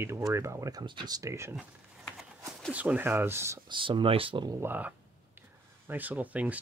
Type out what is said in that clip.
Need to worry about when it comes to the station. This one has some nice little things.